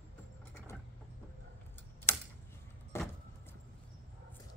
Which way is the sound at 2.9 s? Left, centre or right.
Centre.